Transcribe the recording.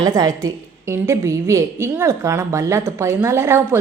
തല താഴ്ത്തി. എന്റെ ബീവിയെ, ഇങ്ങൾ കാണാൻ വല്ലാത്ത 14 പോലെ.